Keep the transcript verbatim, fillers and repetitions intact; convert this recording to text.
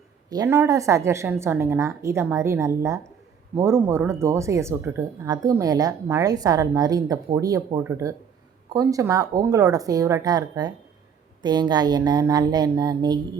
என்னோடய சஜஷன் சொன்னிங்கன்னா, இதை மாதிரி நல்லா மொறு மொறுன்னு தோசையை சுட்டுட்டு அது மேலே மழை சாரல் மாதிரி இந்த பொடியை போட்டுட்டு கொஞ்சமாக உங்களோட ஃபேவரட்டாக இருக்கிற தேங்காய் எண்ணெய், நல்லெண்ணெய், நெய்.